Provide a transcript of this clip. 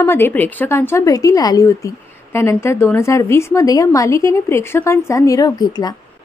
मध्ये प्रेक्षकांच्या भेटीला आली होती. त्यानंतर 2020 मध्ये या मालिकेने प्रेक्षकांचा निरोप घेतला.